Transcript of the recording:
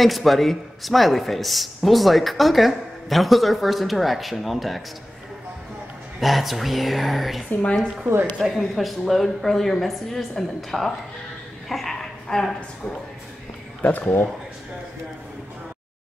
Thanks, buddy. Smiley face. I was like, okay. That was our first interaction on text. That's weird. See, mine's cooler because I can push load earlier messages and then top. Haha, I don't have to scroll. That's cool.